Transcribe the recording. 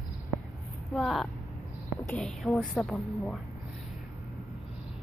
But okay, I want to step on more.